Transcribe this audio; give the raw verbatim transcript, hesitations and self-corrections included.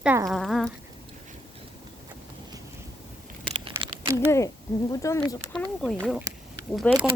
딱. 이게 문구점에서 파는 거예요. 오백 원.